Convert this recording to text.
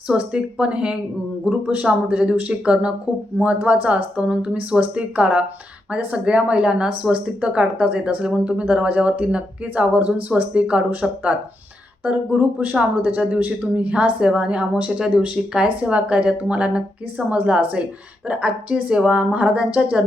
स्वस्तिक पण हे गुरुपुष्यामृताच्या दिवशी करणं खूप महत्त्वाचं असतं, म्हणून तुम्ही स्वस्तिक काढा. माझ्या सगळ्या महिलांना स्वस्तिक तर काढताच येत असेल, म्हणून तुम्ही दरवाजावरती नक्कीच आवर्जून स्वस्तिक काढू शकतात. तर गुरुपुष्यामृताच्या दिवशी तुम्ही ह्या सेवा आणि अमावस्येच्या दिवशी काय सेवा करायच्या तुम्हाला नक्कीच समजला असेल. तर आजची सेवा महाराजांच्या चरणी.